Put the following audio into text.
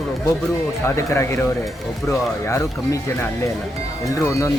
ಒಬ್ಬೊಬ್ಬರು ಸಾಧಕರಾಗಿರೋರೆ, ಒಬ್ಬರು ಯಾರೂ ಕಮ್ಮಿ ಜನ ಅಲ್ಲೇ ಅಲ್ಲ, ಎಲ್ಲರೂ ಒಂದೊಂದು.